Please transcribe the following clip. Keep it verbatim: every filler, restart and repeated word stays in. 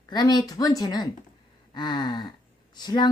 그 다음에 두 번째는 아, 신랑.